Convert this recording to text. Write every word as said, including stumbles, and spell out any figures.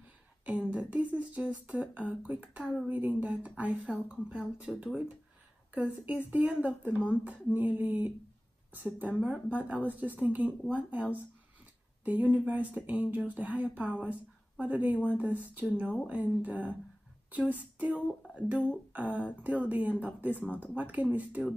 And this is just a quick tarot reading that I felt compelled to do it because it's the end of the month, nearly September, but I was just thinking, what else the universe, the angels, the higher powers, what do they want us to know and uh, to still do uh, till the end of this month? What can we still